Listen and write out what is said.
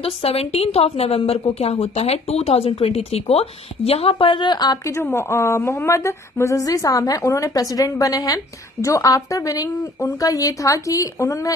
तो 17 of November को क्या होता है 2023 को यहाँ पर आपके जो मोहम्मद मुइज़्ज़ू साहब हैं उन्होंने प्रेसिडेंट बने हैं। जो आफ्टर विनिंग उनका ये था कि उन्होंने